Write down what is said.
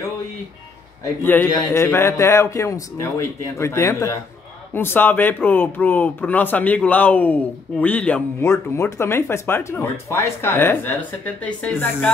Eu e aí por diante, vai até o quê? Uns até 80, 80? Tá. Um salve aí pro nosso amigo lá, o William Morto. Morto também faz parte, não? Morto faz, cara. É? 076 da casa.